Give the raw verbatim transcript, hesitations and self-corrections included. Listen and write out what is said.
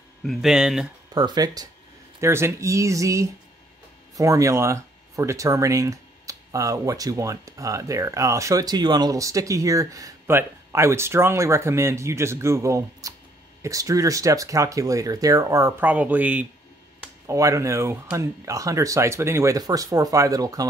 been perfect, there's an easy formula for determining uh, what you want uh, there. I'll show it to you on a little sticky here, but I would strongly recommend you just Google extruder steps calculator. There are probably, oh, I don't know, a hundred sites, but anyway, the first four or five that'll come